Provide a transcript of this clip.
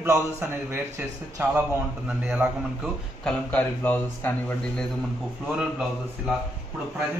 Blouses అనేది wear చేస్తే చాలా బాగుంటుందండి. ఎలాగో మనకు కలంకారీ బ్లౌజెస్ కానివ్వండి, లేదు మనకు ఫ్లోరల్ బ్లౌజెస్ ఇలా ఇప్పుడు ప్రజెంట్.